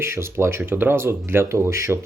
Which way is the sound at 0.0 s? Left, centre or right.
Right.